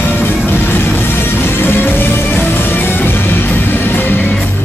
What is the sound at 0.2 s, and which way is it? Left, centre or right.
Music, left.